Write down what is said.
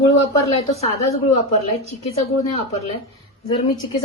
गुळ वापरलाय तो साधाच गुळ वापरलाय, चिकीचा गुळ नाही वापरलाय. जर मी चिकीचा